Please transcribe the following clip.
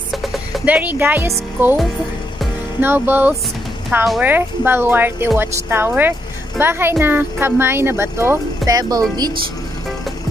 The Rigayos Cove, Nobles Tower, Baluarte Watchtower, Bahay na Kamay na Bato, Pebble Beach.